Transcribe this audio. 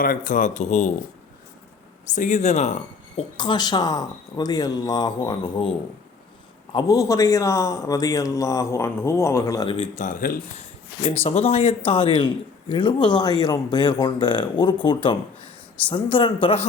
பரக்காத்துஹு. சையதுனா உக்காஷா ரலியல்லாஹு அன்ஹு, அபூ ஹுரைரா ரலியல்லாஹு அன்ஹு அவர்கள் அறிவித்தார்கள், என் சமுதாயத்தாரில் 70,000 பேர் கொண்ட ஒரு கூட்டம் சந்திரன்.